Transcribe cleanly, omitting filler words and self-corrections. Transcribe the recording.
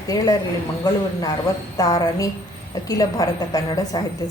1967ರಲ್ಲಿ ಮಂಗಳೂರಿನ 66ನೇ ಅಖಿಲ ಭಾರತ ಕನ್ನಡ ಸಾಹಿತ್ಯ.